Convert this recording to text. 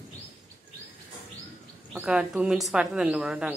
ఒక 2 మినిట్స్ పడుతుందండి ఉడకడానికి.